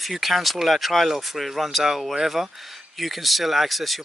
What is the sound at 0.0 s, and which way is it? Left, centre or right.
Speech, centre.